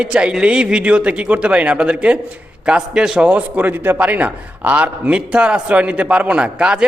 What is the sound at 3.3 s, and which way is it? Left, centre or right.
A man's voice, centre.